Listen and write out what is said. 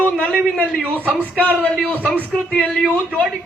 ನಲಿವಿನಲ್ಲಿಯೂ ಸಂಸ್ಕಾರದಲ್ಲಿಯೂ ಸಂಸ್ಕೃತಿಯಲ್ಲಿಯೂ ಜೋಡಿ.